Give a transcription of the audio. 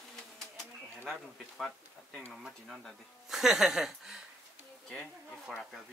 Hela dun pitpat ateng lo mati non dadi. Okay, A for apple, B.